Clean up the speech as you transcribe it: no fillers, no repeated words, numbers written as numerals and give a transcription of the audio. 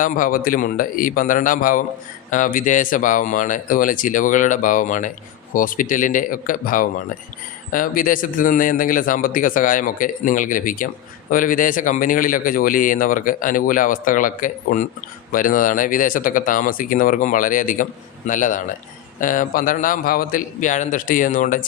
ഭാവത്തിലുമുണ്ട്. ഈ 12-ാം ഭാവം വിദേശ ഭാവമാണ്, അതുപോലെ ചിലവുകളുടെ ഭാവമാണ്, ഹോസ്പിറ്റലിന്റെ ഒക്കെ ഭാവമാണ്. വിദേശത്ത് നിന്ന് എന്തെങ്കിലും സാമ്പത്തിക സഹായമൊക്കെ നിങ്ങൾക്ക് ലഭിക്കാം. അതുപോലെ വിദേശ കമ്പനികളിലൊക്കെ ജോലി ചെയ്യുന്നവർക്ക് അനുകൂല അവസ്ഥകളൊക്കെ വരുന്നതാണ്. വിദേശത്തൊക്കെ താമസിക്കുന്നവർക്കും വളരെയധികം നല്ലതാണ്. 12-ാം ഭാവത്തിൽ വ്യാഴം ദൃഷ്ടി ചെയ്യുന്നതുകൊണ്ട്.